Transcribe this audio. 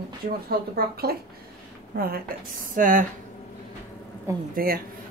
Do you want to hold the broccoli? Right, let's, oh dear.